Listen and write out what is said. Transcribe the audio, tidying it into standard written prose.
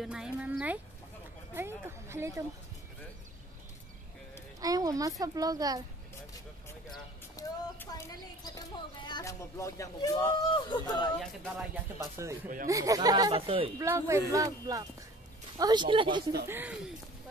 Nai mannai. Ai ko phale tong. Ayang bo masa vlogger. Yo, finally khatam ho gaya. Yang bo vlog, yang bo vlog. Dara, yang ke dara, yang ke basoi. Dara basoi. Vlog bai vlog, vlog. Oh, sila.